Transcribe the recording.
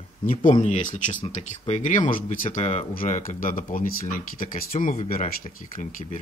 Не помню я, если честно, таких по игре. Может быть, это уже когда дополнительные какие-то костюмы выбираешь, такие клинки берешь.